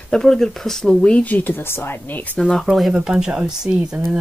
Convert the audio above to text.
They're probably going to push Luigi to the side next, and they'll probably have a bunch of OCs, and then